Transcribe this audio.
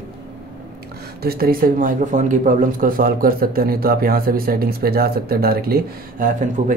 तो इस तरीके से भी माइक्रोफोन की प्रॉब्लम्स को सॉल्व कर सकते हैं, नहीं तो आप यहाँ से भी सेटिंग्स पे जा सकते हैं, directly app info पे।